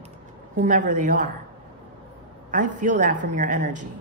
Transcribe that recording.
Whomever they are. I feel that from your energy.